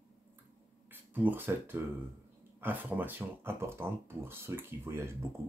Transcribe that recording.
Pour cette information importante pour ceux qui voyagent beaucoup.